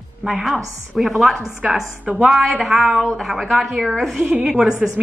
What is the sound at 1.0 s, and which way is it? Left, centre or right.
A woman's voice, centre.